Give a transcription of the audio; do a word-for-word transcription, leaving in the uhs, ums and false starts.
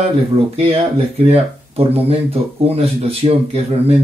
Les bloquea, les crea por momento una situación que es realmente